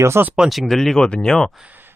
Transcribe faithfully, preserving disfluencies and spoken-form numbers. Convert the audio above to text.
여섯 번씩 늘리거든요.